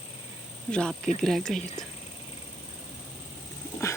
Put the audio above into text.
Жабки грекають.